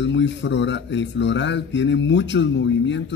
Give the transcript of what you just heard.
Es muy floral, tiene muchos movimientos.